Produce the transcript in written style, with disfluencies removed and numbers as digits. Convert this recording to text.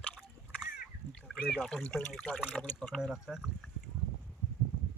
दगडं जातात इथं एका त्यांच्याकडे पकडायला लागतात.